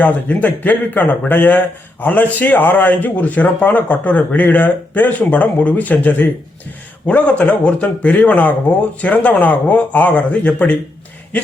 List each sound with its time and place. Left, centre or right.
0.0 s a man's voice: centre